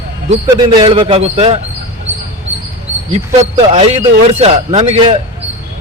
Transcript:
ದುಃಖದಿಂದ ಹೇಳ್ಬೇಕಾಗುತ್ತೆ, 25 ವರ್ಷ ನನಗೆ.